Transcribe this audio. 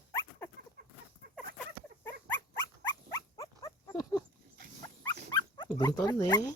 눈 떴네.